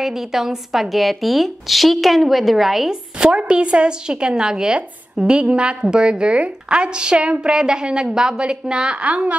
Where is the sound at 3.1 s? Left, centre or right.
Centre.